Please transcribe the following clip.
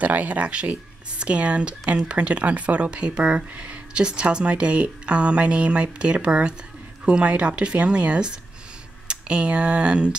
That I had actually scanned and printed on photo paper. Just tells my date, my name, my date of birth, who my adopted family is, and